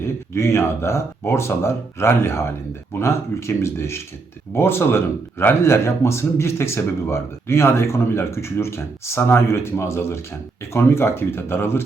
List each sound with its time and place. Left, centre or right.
0.0 s speech: left